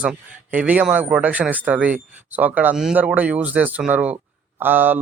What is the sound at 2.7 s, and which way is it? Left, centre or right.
Speech, centre.